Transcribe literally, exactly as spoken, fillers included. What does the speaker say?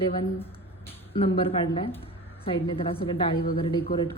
Eleven number काढलाय. साईडने त्याला सगळं डाळी वगैरे डेकोरेट.